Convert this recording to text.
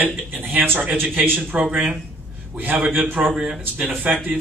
Enhance our education program. We have a good program. It's been effective.